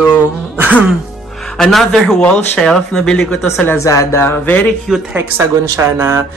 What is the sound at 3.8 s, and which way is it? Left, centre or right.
Speech, left.